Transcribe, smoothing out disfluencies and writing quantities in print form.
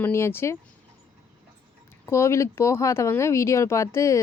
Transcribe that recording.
பண்ணியாச்சு. கோவிலுக்கு போகாதவங்க வீடியோவில் பார்த்து.